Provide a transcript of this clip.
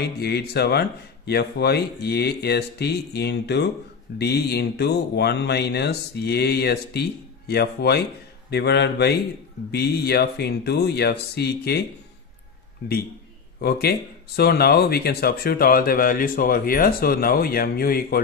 87 FY AST into D into 1 minus AST FY divided by BF into FCK D. Okay, so now we can substitute all the values over here. So now mu equal